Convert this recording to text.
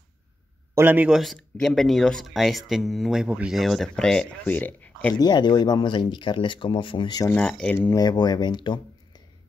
Hola amigos, bienvenidos a este nuevo video de Free Fire. El día de hoy vamos a indicarles cómo funciona el nuevo evento.